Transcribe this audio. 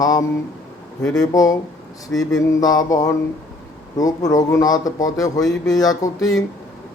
ধাম হেরিব শ্রী বৃন্দাবন। রূপ রঘুনাথ পদে হইবে আকুতি।